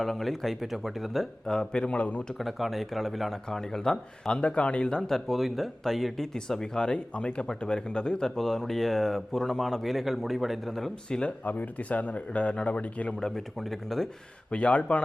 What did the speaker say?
காலங்களில் கைப்பற்றப்பட்டிருந்த பெருமளவு நூற்றுக்கணக்கான ஏக்கர் அளவிலான காணிகள் தான். அந்த காணியில் தான் தற்போது இந்த தையிட்டி திஸ்ஸ விகாரை அமைக்கப்பட்டு வருகின்றது. தற்போது அதனுடைய பூரணமான வேலைகள் முடிவடைந்திருந்தாலும் சில அபிவிருத்தி சார்ந்த நடவடிக்கைகளும் இடம்பெற்றுக் கொண்டிருக்கின்றது. யாழ்ப்பாண.